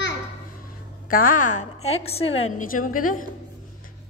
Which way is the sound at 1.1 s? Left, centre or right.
Left.